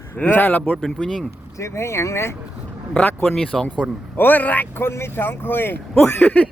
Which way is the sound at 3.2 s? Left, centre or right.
Centre.